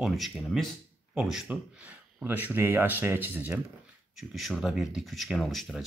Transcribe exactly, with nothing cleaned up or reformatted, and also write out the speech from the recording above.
on üçgenimiz oluştu. Burada şurayı aşağıya çizeceğim. Çünkü şurada bir dik üçgen oluşturacağım.